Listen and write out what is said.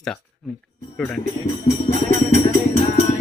చూడండి.